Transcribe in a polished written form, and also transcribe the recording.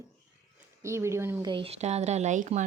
ಈ ವಿಡಿಯೋ ನಿಮ್ಗೆ ಇಷ್ಟ ಆದ್ರೆ ಲೈಕ್ ಮಾಡಿ.